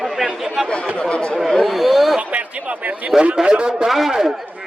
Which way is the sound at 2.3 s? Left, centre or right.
Right.